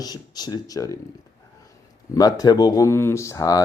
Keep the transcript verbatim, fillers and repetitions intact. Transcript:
십칠 절입니다. 마태복음 사.